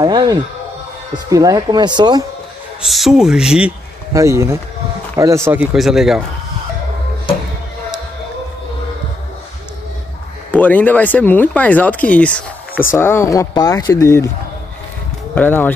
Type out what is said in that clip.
Miami, os pilares já começou a surgir aí, né? Olha só que coisa legal. Porém, ainda vai ser muito mais alto que isso. Isso é só uma parte dele. Olha na onde.